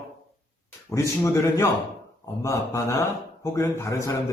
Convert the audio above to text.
우리 친구들은요, 엄마 아빠나 혹은 다른 사람들.